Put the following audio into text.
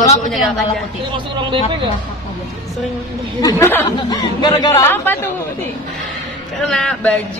Gurunya galak aja. Sering masuk ruang BP gak? Sering. Gara-gara apa tuh, Bu Putih? Karena baju.